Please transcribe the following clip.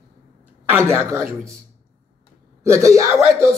And they are graduates. They tell you, I went to